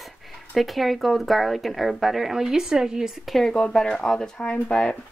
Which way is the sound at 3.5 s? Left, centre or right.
Centre.